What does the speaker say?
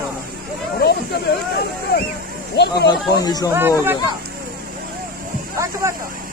Ahadxon eshon bo'ldi.